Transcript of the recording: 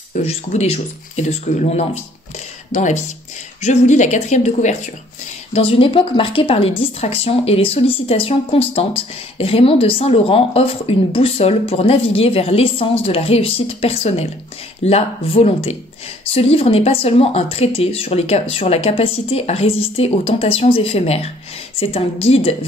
Jusqu'au bout des choses et de ce que l'on a envie dans la vie. Je vous lis la quatrième de couverture. Dans une époque marquée par les distractions et les sollicitations constantes, Raymond de Saint-Laurent offre une boussole pour naviguer vers l'essence de la réussite personnelle, la volonté. Ce livre n'est pas seulement un traité sur la capacité à résister aux tentations éphémères. C'est un guide.